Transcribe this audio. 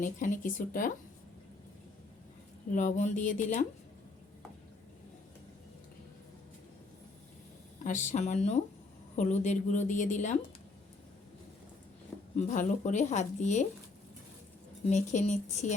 এখানে কিছুটা লবণ দিয়ে দিলাম আর সামান্য হলুদের গুঁড়ো দিয়ে দিলাম। ভালো করে হাত দিয়ে মেখে নিচ্ছি।